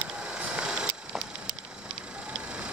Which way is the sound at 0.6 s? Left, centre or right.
Centre.